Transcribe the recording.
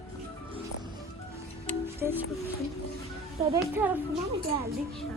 Geç bakayım. Bebek tarafına mı geldik?